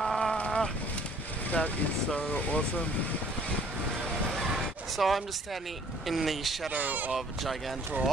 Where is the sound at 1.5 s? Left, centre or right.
Left.